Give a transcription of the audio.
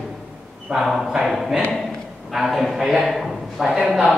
បាទ20ណាបាទទៅ20បាទអញ្ចឹងដល់។